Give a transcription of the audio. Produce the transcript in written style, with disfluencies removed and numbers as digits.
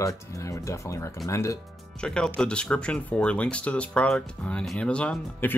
And I would definitely recommend it. Check out the description for links to this product on Amazon. If